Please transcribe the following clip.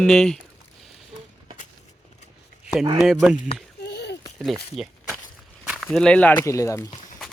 शन्ने बन्ने चल ये, ये. तिथे लई लाड केलेत आम्ही.